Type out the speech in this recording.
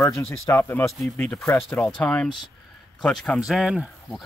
Emergency stop that must be depressed at all times. Clutch comes in, we'll